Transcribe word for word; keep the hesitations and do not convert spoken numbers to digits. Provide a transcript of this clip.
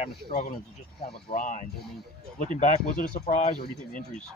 Having to struggle, and it was just kind of a grind. I mean, looking back, was it a surprise, or do you think the injuries